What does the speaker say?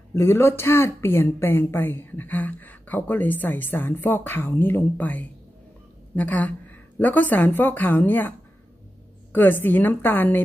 หรือรสชาติเปลี่ยนแปลงไปนะคะเขาก็เลยใส่สารฟอกขาวนี้ลงไป นะคะแล้วก็สารฟอกขาวเนี่ย เกิดสีน้ำตาลใน